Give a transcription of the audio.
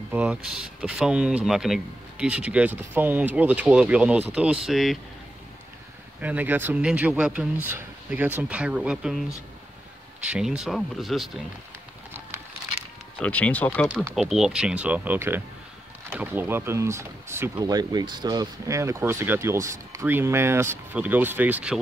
Bucks. The phones, I'm not going to get you guys with the phones or the toilet. We all know what those say. And they got some ninja weapons. They got some pirate weapons. Chainsaw? What is this thing? Is that a chainsaw cover? Oh, blow up chainsaw. Okay. A couple of weapons, super lightweight stuff. And of course they got the old Scream mask for the Ghostface killer.